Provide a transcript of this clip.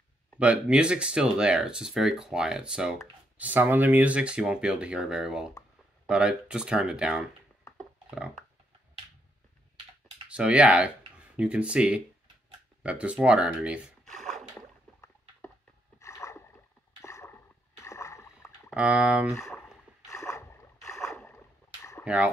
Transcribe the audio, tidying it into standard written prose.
But music's still there. It's just very quiet. So some of the musics you won't be able to hear very well. But I just turned it down. So yeah, you can see that there's water underneath. Here, I'll